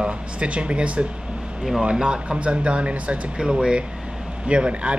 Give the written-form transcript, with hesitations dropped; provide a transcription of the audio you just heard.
Stitching begins to, you know, a knot comes undone and it starts to peel away. You have an